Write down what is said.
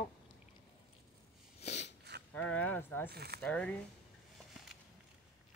Turn around, it's nice and sturdy.